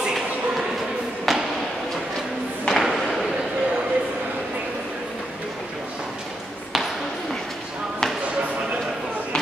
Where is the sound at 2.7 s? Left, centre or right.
Centre.